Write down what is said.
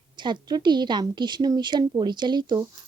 ছাত্রটি Ramakrishna mission পরিচালিত।